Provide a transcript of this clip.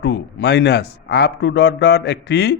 To minus up to dot dot একটি।